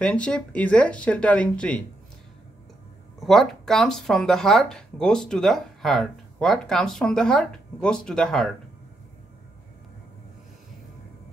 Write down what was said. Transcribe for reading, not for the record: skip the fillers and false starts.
Friendship is a sheltering tree. What comes from the heart goes to the heart. What comes from the heart goes to the heart.